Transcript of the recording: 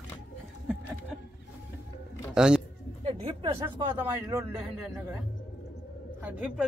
ଏ ଢିପଟା ଶେଷ କର ତମେ ଲୋଡ ଲେହେଣ୍ଡ করে। আর ঢিপটা।